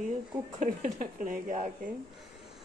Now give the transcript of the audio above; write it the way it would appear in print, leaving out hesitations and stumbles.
Cooker के ढकने के आके।